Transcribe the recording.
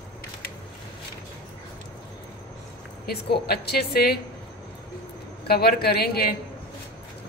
इसको अच्छे से कवर करेंगे।